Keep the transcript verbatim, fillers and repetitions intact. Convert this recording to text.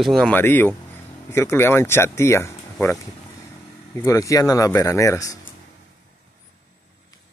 Es un amarillo. Y creo que le llaman chatía por aquí. Y por aquí andan las veraneras.